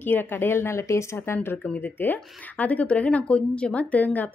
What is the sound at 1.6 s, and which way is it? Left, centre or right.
A woman's voice, left.